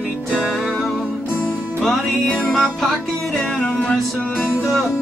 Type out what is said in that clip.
Me down. Money in my pocket and I'm wrestling the